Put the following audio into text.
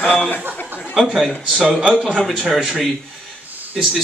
Okay, so Oklahoma Territory is this.